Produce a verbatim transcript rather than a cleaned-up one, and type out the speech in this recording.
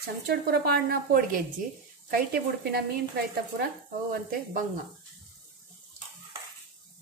ಚಮಚೋಡ್ ಪೂರ ಪಾಡ್ನ ಪೋಡಿಗೆ ಹೆಜ್ಜಿ ಕೈಟೆ ಬುಡ್ಪಿನ ಮೀನ್ ಫ್ರೈತ ಪೂರ ಅವು ಅಂತೆ ಬಂಗ.